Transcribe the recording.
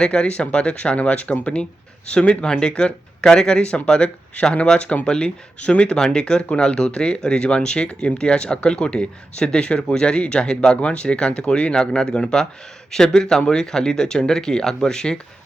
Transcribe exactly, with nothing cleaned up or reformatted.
कार्यकारी संपादक शाहनवाज कंपनी सुमित भांडेकर, कार्यकारी संपादक शाहनवाज कंपल्ली, सुमित भांडेकर, कुणाल धोत्रे, रिजवान शेख, इम्तियाज अक्कलकोटे, सिद्धेश्वर पुजारी, जाहेद बागवान, श्रीकांत कोळी, नागनाथ गणपा, शब्बीर तांबोळी, खालिद चंडरकी, अकबर शेख.